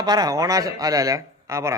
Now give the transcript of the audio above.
പറ ഓണാശ അല്ല അല്ലേ? ആ പറ.